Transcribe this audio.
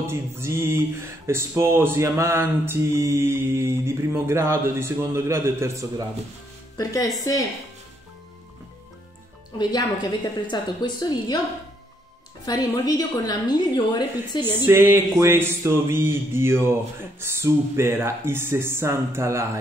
Zii, sposi, amanti di primo grado, di secondo grado e terzo grado. Perché se vediamo che avete apprezzato questo video, faremo il video con la migliore pizzeria di Se questo video supera i 60